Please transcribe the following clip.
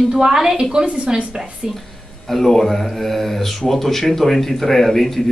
Percentuale e come si sono espressi? Allora, su 823 aventi